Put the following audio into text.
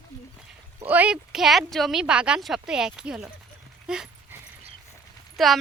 ওই ক্ষেত, জমি, বাগান সব তো একই হলো। তো।